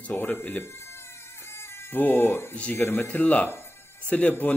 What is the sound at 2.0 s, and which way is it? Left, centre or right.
Speech, left.